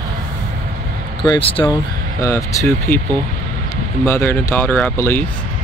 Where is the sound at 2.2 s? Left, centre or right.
Centre.